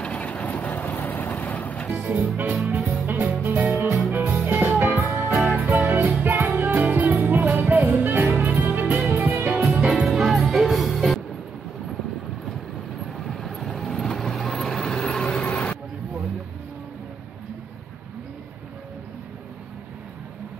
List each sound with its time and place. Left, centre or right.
0.0 s vehicle: left
1.9 s music: right
9.7 s music: centre
9.9 s music: centre
13.3 s vehicle: centre; by 15.8 s left